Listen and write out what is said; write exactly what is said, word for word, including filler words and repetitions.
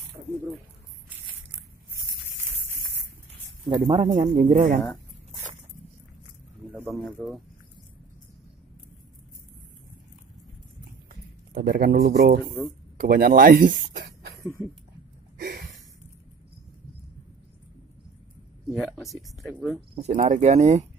Ini bro. Nggak dimarah nih kan, genjernya kan? Ya. Ini lubangnya bro. Kita biarkan dulu bro. Bro. Kebanyakan lais. Ya, masih strike bro. Masih narik dia nih.